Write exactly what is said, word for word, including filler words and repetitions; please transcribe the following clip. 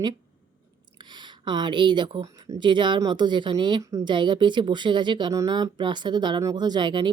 আর এই দেখো, যে যার মতো যেখানে জায়গা পেয়েছে বসে গেছে, কেননা রাস্তাতে দাঁড়ানোর কোথাও জায়গা নেই।